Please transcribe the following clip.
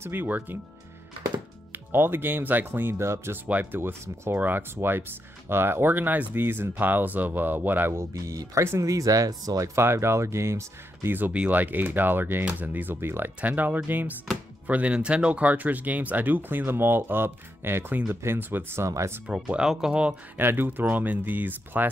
To be working. All the games I cleaned up, just wiped it with some Clorox wipes. I organized these in piles of what I will be pricing these as. So like $5 games, these will be like $8 games, and these will be like $10 games. For the Nintendo cartridge games, I do clean them all up and clean the pins with some isopropyl alcohol, and I do throw them in these plastic